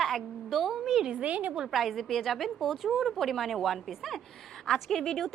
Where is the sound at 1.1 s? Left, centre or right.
Right.